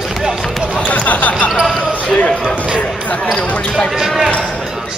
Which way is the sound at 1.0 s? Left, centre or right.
Left.